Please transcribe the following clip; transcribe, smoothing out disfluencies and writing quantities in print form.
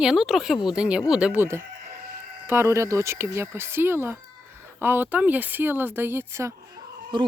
Ні, ну трохи буде, ні, буде, буде. Пару рядочків я посіяла. А отам я сіяла, здається,